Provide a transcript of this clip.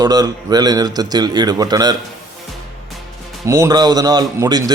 தொடர் வேலை நிறுத்தத்தில் ஈடுபட்டனர். மூன்றாவது நாள் முடிந்து.